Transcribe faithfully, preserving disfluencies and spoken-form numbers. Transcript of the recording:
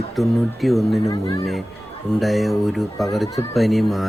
തൊണ്ണൂറ്റി ഒന്നിനു മുന്നേ ഉണ്ടായ ഒരു പകർച്ചപ്പനി.